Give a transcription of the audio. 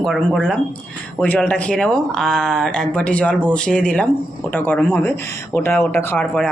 গরম করলাম, ওই জলটা খেয়ে নেবো। আর এক বাটি জল বসিয়ে দিলাম, ওটা গরম হবে। ওটা খাওয়ার পরে।